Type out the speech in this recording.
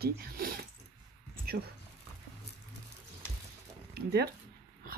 شوف ندير.